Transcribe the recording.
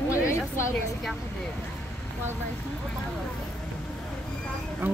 Wild rice, wild rice. Sige, ako din. Wild rice.